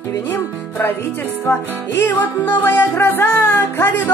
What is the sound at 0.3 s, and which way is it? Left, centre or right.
Speech, left.